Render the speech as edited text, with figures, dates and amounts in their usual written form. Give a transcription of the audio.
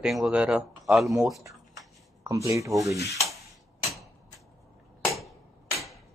Cutting वगैरह almost complete हो गई।